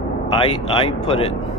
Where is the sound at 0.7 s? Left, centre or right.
Centre.